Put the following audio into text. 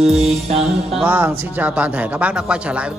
Vâng, xin chào toàn thể các bác đã quay trở lại với.